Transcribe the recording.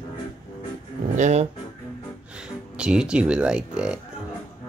No. Juju would like that.